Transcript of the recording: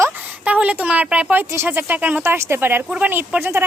তাহলে তোমার প্রায় 35,000 টাকার মতো আসতে পারে। আর কুরবানি ঈদ পর্যন্ত।